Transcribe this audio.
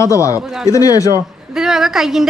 ഭാഗം. ഇതിന് ശേഷോ ഇതിന് കയ്യിന്റെ.